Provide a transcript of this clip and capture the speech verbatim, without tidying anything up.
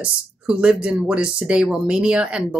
Who lived in what is today Romania and